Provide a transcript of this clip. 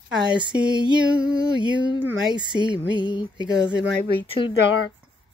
I see you, you might see me because it might be too dark.